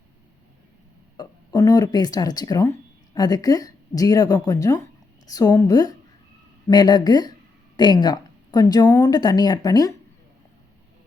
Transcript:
இன்னொரு பேஸ்ட் அரைச்சிக்கிறோம். அதுக்கு ஜீரகம் கொஞ்சம், சோம்பு, மிளகு, தேங்காய் கொஞ்சோண்டு தண்ணி ஆட் பண்ணி.